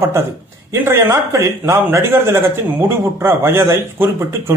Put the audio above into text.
பட்டது. இன்றைய நாட்களில் நாம் நடிகர் திலகத்தின் முடிவுற்ற வயதை குறிப்பிட்டு.